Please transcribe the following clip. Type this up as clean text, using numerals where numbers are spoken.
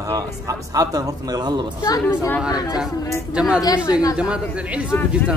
Asxaabtan horta nagala hadlaba. Waa aragtaan, jamaad ma sheegin, jamaad dad celcelis ku jirtaan.